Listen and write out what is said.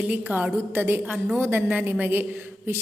ಕಾಡುತ್ತದೆ ಅನ್ನೋದನ್ನು ನಿಮಗೆ.